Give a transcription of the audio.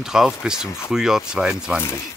Drauf bis zum Frühjahr 22.